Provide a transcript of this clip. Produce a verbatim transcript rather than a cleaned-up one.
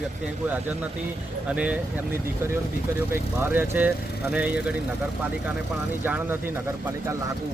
વ્યક્તિ અહીં કોઈ હાજર નથી અને એમની દીકરીઓ દીકરીઓ કંઈક બહાર રહે છે અને અહીં આગળ નગરપાલિકાને પણ આની જાણ નથી. નગરપાલિકા લાગુ.